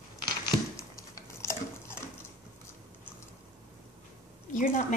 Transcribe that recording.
You're not